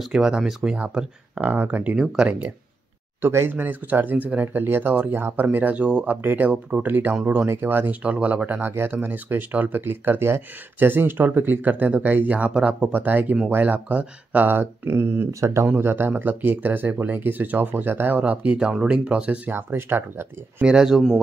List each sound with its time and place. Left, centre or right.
0.1 s speech: centre
0.7 s speech: centre
3.2 s speech: right; by 19.5 s centre
19.5 s speech: right
20.6 s speech: centre